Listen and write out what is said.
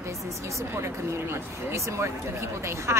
Business, you support a community, you support the people they hire.